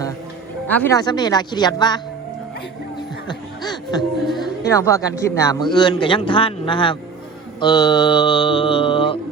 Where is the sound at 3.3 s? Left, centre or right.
Centre.